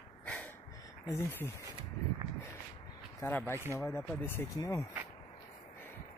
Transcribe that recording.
Mas enfim. Cara, a bike não vai dar pra descer aqui não.